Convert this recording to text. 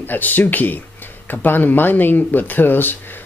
Atsuki, combining my name with hers.